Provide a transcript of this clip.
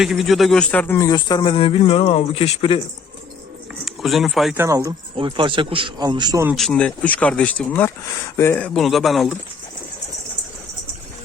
Önceki videoda gösterdim mi göstermedim mi bilmiyorum ama bu keşpiri kuzenim Faik'ten aldım. O bir parça kuş almıştı. Onun içinde 3 kardeşti bunlar ve bunu da ben aldım.